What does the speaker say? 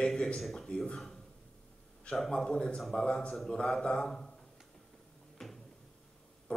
Vechiul executiv și acum puneți în balanță durata.